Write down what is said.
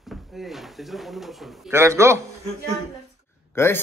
Let's go. Guys.